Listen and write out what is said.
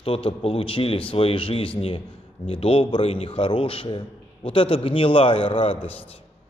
Что-то получили в своей жизни недоброе, нехорошее. Вот это гнилая радость.